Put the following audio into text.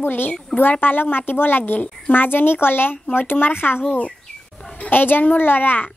বুলি দুৱাৰপালক মাতিব লাগিল। মাজনী ক'লে, মই তোমাৰ শাহু, এইজন মোৰ ল'ৰা।